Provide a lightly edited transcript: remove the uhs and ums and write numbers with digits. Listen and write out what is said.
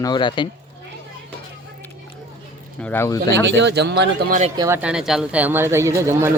નવરા થઈને રાહુલભાઈ. તમે કહેજો જમવાનું તમારે કેવા ટાણે ચાલુ થાય? અમારે તો અહીંયા જો જમવાનું.